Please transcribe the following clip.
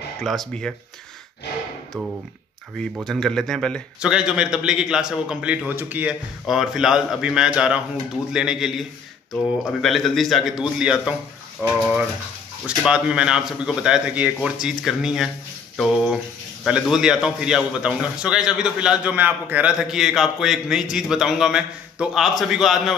Class भी है, तो अभी भोजन कर लेते हैं पहले। सो गाइस जो मेरे तबले की क्लास है वो कंप्लीट हो चुकी है और फ़िलहाल अभी मैं जा रहा हूँ दूध लेने के लिए। तो अभी पहले जल्दी से जाके दूध ले आता हूँ और उसके बाद में मैंने आप सभी को बताया था कि एक और चीज़ करनी है, तो पहले दूध ले आता हूँ फिर ही आपको बताऊँगा। सो गाइस अभी तो फिलहाल जो मैं आपको कह रहा था कि एक आपको एक नई चीज़ बताऊँगा मैं, तो आप सभी को आज मैं।